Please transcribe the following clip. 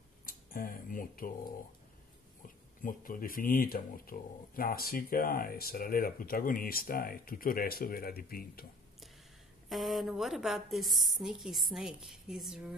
Molto, molto definita, molto classica, e sarà lei la protagonista e tutto il resto verrà dipinto. And what about this sneaky snake? He's